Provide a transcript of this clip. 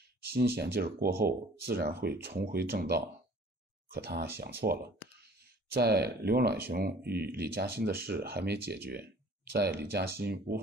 新鲜劲儿过后，自然会重回正道。可他想错了，在刘銮雄与李嘉欣的事还没解决，在李嘉欣无。